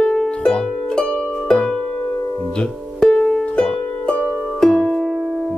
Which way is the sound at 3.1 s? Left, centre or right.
Centre.